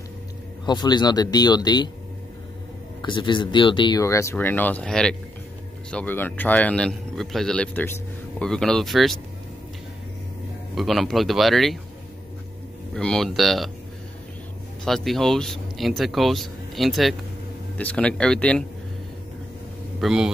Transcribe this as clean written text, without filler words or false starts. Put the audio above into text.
Hopefully it's not the DOD, because if it's the DOD, you guys already know it's a headache. So we're gonna try and then replace the lifters. What we're gonna do first, we're gonna unplug the battery, remove the plastic hose, intake hose, intake, disconnect everything, remove.